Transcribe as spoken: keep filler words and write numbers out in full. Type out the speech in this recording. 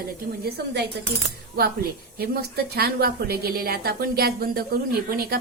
की म्हणजे समजायचं की वाफले. हे मस्त छान वाफवले गेलेले. आता आपण गॅस बंद करून हे पण एका.